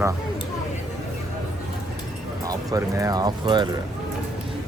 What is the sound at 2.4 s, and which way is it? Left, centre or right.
Speech, centre.